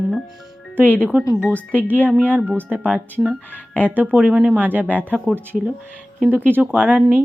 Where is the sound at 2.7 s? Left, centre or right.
Right.